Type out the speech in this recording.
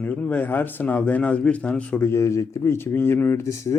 Ve her sınavda en az bir tane soru gelecektir. Ve 2021'de size